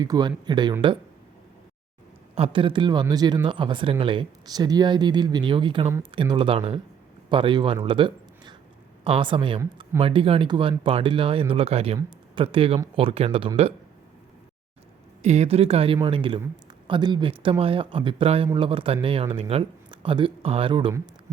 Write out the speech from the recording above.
ക്കുവാൻ ഇടയുണ്ട്. അത്തരത്തിൽ വന്നുചേരുന്ന അവസരങ്ങളെ ശരിയായ രീതിയിൽ വിനിയോഗിക്കണം എന്നുള്ളതാണ് പറയുവാനുള്ളത്. ആ സമയം മടി കാണിക്കുവാൻ പാടില്ല എന്നുള്ള കാര്യം പ്രത്യേകം ഓർക്കേണ്ടതുണ്ട്. ഏതൊരു കാര്യമാണെങ്കിലും അതിൽ വ്യക്തമായ അഭിപ്രായമുള്ളവർ തന്നെയാണ് നിങ്ങൾ. അത് ആരോടും.